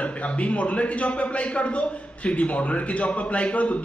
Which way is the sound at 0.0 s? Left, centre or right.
Left.